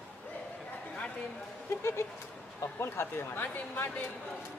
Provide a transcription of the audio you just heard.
Martin. Popcorn खाते हुए Martin Martin.